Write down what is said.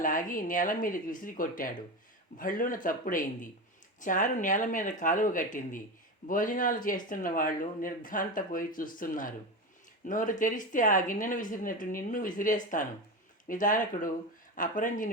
లాగి నేల మీదకి విసిరి కొట్టాడు. భళ్ళున చప్పుడైంది. చారు నేల మీద కాలువ కట్టింది. భోజనాలు చేస్తున్న వాళ్ళు నిర్ఘాంతపోయి చూస్తున్నారు. నోరు తెరిస్తే ఆ గిన్నెను విసిరినట్టు నిన్ను విసిరేస్తాను. విదారకుడు అపరంజిని.